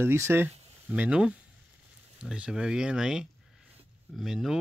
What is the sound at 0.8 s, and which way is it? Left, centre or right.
Speech, right.